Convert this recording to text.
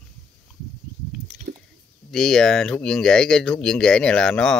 Đi thuốc dưỡng rễ, cái thuốc dưỡng rễ này là nó.